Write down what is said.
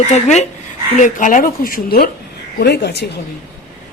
থাকবে, ফুলের কালারও খুব সুন্দর করে গাছে হবে।